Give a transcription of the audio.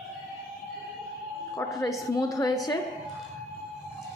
কতটা স্মুথ হয়েছে।